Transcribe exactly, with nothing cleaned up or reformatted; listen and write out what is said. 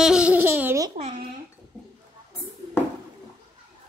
Biết mà.